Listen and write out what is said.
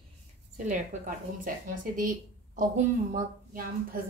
ꯁꯤ ꯂꯩꯔꯦ ꯑꯩꯈꯣꯏ ꯀꯥꯔꯠ ꯑꯍꯨꯝꯁꯦ꯫ ꯉꯁꯤꯗꯤ ꯑꯍꯨꯝꯃꯛ ꯌꯥꯝ ꯐꯖ꯫